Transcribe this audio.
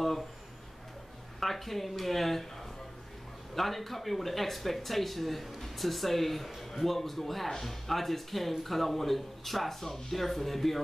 I came in, I didn't come in with an expectation to say what was gonna happen. I just came because I wanted to try something different and be